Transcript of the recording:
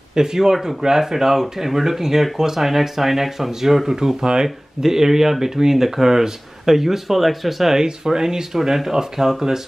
If you are to graph it out, and we're looking here at cosine x, sine x from 0 to 2 pi, the area between the curves. A useful exercise for any student of Calculus.